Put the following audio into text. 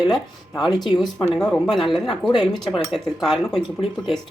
தாளித்து யூஸ் பண்ணுங்கள், ரொம்ப நல்லது. நான் கூட எலுமிச்சை பழம் சேர்த்ததுக்கு காரணம் கொஞ்சம் புளிப்பு டேஸ்ட்.